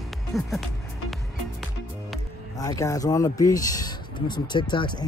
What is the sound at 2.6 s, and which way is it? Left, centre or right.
A woman's voice, centre.